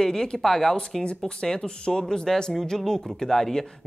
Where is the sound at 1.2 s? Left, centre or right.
Left; by 3.7 s centre.